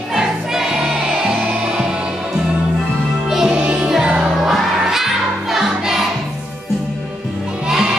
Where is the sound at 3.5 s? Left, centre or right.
Centre.